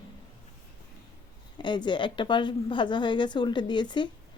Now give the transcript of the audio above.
এই যে একটা পাশ ভাজা হয়ে গেছে, উল্টে দিয়েছি।